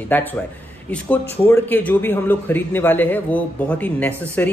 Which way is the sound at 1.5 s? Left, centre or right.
Centre.